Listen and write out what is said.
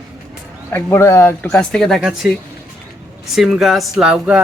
একবার একটু কাছ থেকে দেখাচ্ছি। সিম গাছ, লাউ গাছ।